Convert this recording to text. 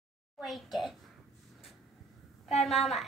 Wait. Grandmama.